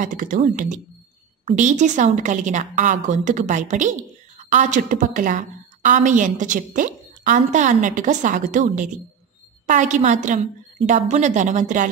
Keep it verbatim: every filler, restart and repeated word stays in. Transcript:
బతుకుతూ ఉంటుంది. DJ sound కలిగిన ఆ గొంతుకు భయపడి ఆ చుట్టుపక్కల ఆమె ఎంత చెప్తే అంత అన్నట్టుగా సాగుతూ ఉండేది. పైకి మాత్రం డబ్బున ధనవంతురాలు.